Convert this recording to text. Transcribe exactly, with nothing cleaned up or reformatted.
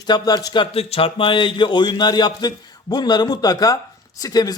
Kitaplar çıkarttık, çarpmayla ilgili oyunlar yaptık. Bunları mutlaka sitemize